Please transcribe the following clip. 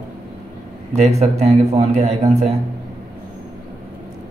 देख सकते हैं कि फ़ोन के आइकन्स हैं।